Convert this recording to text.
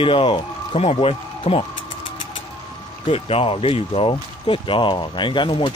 Come on, boy. Come on. Good dog. There you go. Good dog. I ain't got no more.